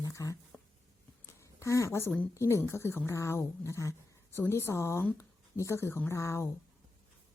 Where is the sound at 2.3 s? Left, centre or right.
Left.